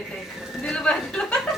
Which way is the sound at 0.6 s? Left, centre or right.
Centre.